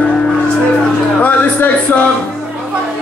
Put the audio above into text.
Right, this next song.